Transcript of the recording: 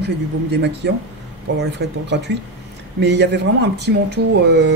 J'ai du baume démaquillant pour avoir les frais de port gratuits. Mais il y avait vraiment un petit manteau.